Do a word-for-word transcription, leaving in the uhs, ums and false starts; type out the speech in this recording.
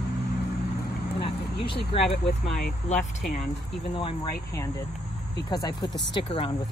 And I usually grab it with my left hand, even though I'm right-handed, because I put the sticker on with